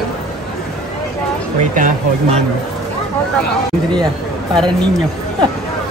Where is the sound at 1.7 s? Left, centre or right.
Right.